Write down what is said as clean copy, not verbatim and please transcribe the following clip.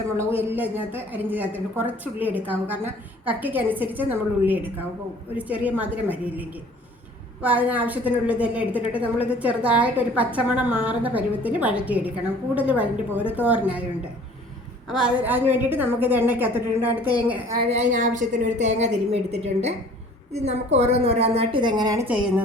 മുളകും എല്ലാം ഇതിനകത്ത് അരിഞ്ഞ് ചേർത്തിട്ടുണ്ട്. കുറച്ച് ഉള്ളി എടുക്കാവൂ, കാരണം കക്കയ്ക്കനുസരിച്ച് നമ്മൾ ഉള്ളി എടുക്കാവൂ. അപ്പോൾ ഒരു ചെറിയ മധുരം വരില്ലെങ്കിൽ. അപ്പോൾ അതിനാവശ്യത്തിനുള്ളതെല്ലാം എടുത്തിട്ടുണ്ട്. നമ്മളിത് ചെറുതായിട്ടൊരു പച്ചമണം മാറുന്ന പരുവത്തിന് വഴറ്റിയെടുക്കണം. കൂടുതൽ വഴണ്ടി പോരും തോരനായതുകൊണ്ട്. അപ്പോൾ അതിന് വേണ്ടിയിട്ട് നമുക്കിത് എണ്ണയ്ക്കകത്തിട്ടുണ്ട്. അടുത്ത തേങ്ങ, അതിനാവശ്യത്തിന് ഒരു തേങ്ങ തിരുമ്മി എടുത്തിട്ടുണ്ട്. ഇത് നമുക്ക് ഓരോന്നോരോന്നായിട്ട് ഇതെങ്ങനെയാണ് ചെയ്യുന്നത്.